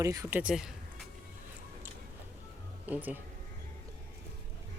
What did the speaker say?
ফুটেছে। এই যে।